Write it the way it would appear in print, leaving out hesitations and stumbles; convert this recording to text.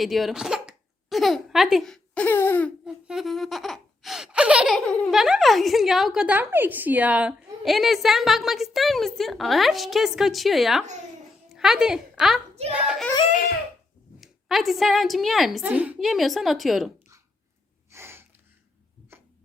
Ediyorum. Hadi. Bana bak ya, o kadar mı ekşi ya? Enes, sen bakmak ister misin? Herkes kaçıyor ya. Hadi al. Hadi Serhancığım, yer misin? Yemiyorsan atıyorum.